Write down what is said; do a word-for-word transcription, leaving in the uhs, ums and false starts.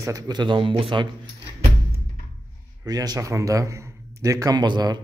Eslatib o'tadigan bo'lsak, Urganch shahrida Dehqon bozor.